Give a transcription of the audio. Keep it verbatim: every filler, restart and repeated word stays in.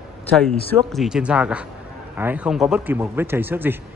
chầy xước gì trên da cả. Đấy, không có bất kỳ một vết chầy xước gì.